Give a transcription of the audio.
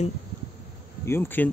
يمكن.